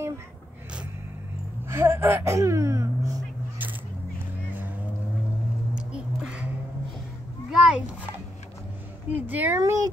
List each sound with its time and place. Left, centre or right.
1.7 s speech: right
5.8 s music: centre
7.5 s a sound: centre
9.1 s speech: right
9.6 s speech: right